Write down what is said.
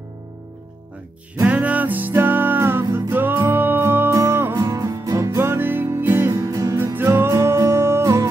I cannot stop the thought of running in the door.